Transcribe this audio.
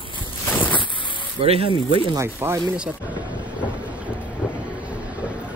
Bro, they had me waiting like 5 minutes.